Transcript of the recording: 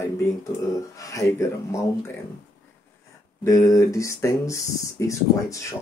Climbing to a higher mountain, the distance is quite short.